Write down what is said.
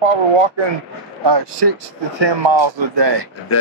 Probably walking 6 to 10 miles a day.